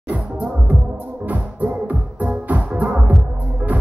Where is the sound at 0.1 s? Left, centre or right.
Right.